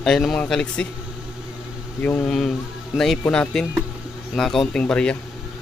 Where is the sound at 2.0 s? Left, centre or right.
Left.